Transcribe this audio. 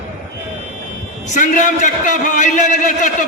संग्राम जगताप हा अहिल्यानगरचा तो.